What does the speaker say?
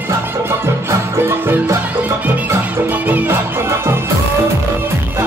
(no speech)